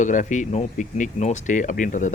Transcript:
Photography, no picnic, no stay அப்படின்றது.